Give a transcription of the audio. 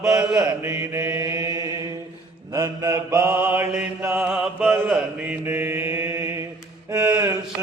ಬಲ ನೀನೇ, ನನ್ನ ಬಾಳಿನ ಬಲ ನೀನೇ. ಎಲ್.